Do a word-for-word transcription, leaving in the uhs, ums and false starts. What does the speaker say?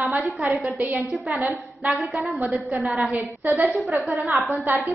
सामाजिक कार्यकर्ते यांचे पॅनल नागरिकांना मदत करणार आहेत. सदरचे प्रकरण आपण तारखे.